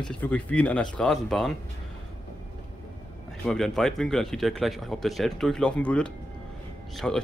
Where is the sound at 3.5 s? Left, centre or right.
Centre.